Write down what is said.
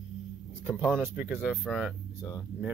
It's component speakers up front, so mid.